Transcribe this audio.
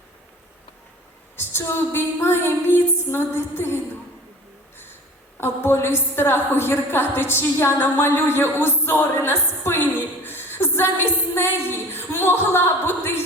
Що обіймає міцно дитину, а болю й страху гірка течія намалює узори на спині. Замість неї могла бути.